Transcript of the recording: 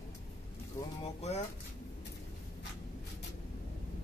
Drone moko ya.